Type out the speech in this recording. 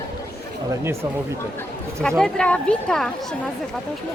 Ale niesamowite. Katedra Wita się nazywa, to już.